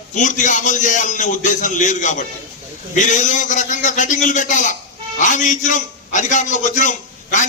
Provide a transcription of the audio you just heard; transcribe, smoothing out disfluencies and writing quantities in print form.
పూర్తిగా అమలు చేయాలనే ఉద్దేశం లేదు కాబట్టి మీరు ఏదో ఒక రకంగా కటింగులు పెట్టాలా. హామీ ఇచ్చినాం, అధికారంలోకి వచ్చినాం, కానీ.